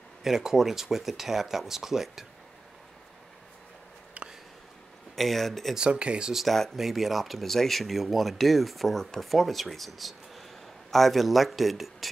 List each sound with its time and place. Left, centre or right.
0.2 s speech: centre
4.2 s a sound: right
5.1 s speech: centre
5.8 s speech: right
6.3 s speech: centre